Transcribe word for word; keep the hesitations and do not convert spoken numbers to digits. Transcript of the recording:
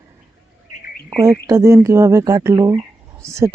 কয়েকটা দিন কিভাবে কাটলো সেটা।